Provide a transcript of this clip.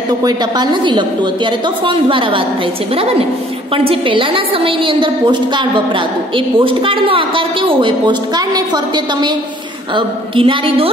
તો કોઈ ટપાલ નથી લખતું, અત્યારે તો ફોન દ્વારા વાત થાય છે, બરાબર ને? પણ જે પહેલાંના સમયની અંદર પોસ્ટકાર્ડ વપરાતું, એ પોસ્ટકાર્ડનો આકાર કેવો હોય? પોસ્ટકાર્ડને ફરતે તમે કિનારી દોરો.